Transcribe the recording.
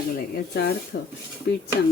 लागलं, याचा अर्थ पीठ चांगलं.